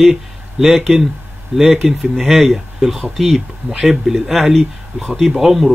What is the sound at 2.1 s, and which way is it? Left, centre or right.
A man's voice, centre.